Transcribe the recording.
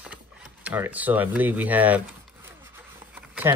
All right, so I believe we have 10